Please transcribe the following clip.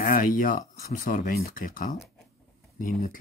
هي 45 دقيقة، لأن.